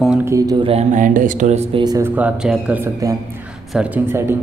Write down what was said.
Phone की जो RAM and storage space है उसको आप चेक कर सकते हैं। Searching setting.